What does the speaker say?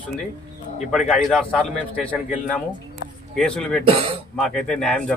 ఉంది. ఇప్పటికి 5-6 సార్లు మేము స్టేషన్కి వెళ్ళినాము, కేసులు పెట్టినాము, మాకైతే న్యాయం.